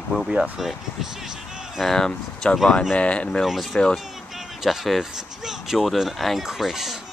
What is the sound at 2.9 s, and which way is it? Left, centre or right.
Speech, left.